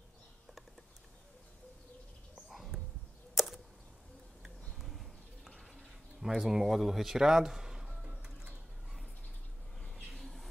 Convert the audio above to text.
Mais um módulo retirado.